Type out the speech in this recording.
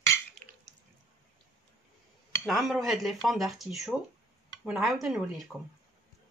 نعمرو هاد les fonds d'artichaut ونعاود نولي لكم.